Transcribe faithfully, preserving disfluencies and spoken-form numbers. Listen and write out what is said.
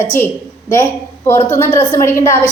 സച്ചി, ദേ പുറത്തുനിന്ന് ഡ്രസ്സ് മേടിക്കേണ്ട ആവശ്യം.